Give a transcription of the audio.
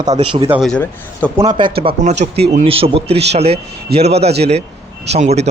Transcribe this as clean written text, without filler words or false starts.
তাদের সুবিধা হয়ে যাবে। তো পুনা প্যাক্ট বা পুনা চুক্তি 1932 সালে ইয়েরওয়াদা জেলে সংগঠিত।